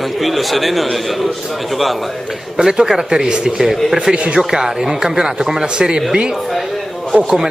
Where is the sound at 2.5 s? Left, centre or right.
Centre.